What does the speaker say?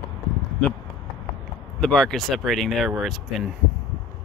The bark is separating there where it's been.